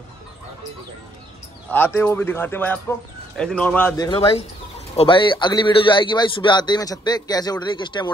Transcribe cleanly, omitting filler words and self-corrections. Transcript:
आते वो भी दिखाते हैं भाई आपको, ऐसे नॉर्मल आप देख लो भाई। और भाई अगली वीडियो जो आएगी भाई सुबह आते ही मैं छत पे कैसे उड़ रही है, किस टाइम।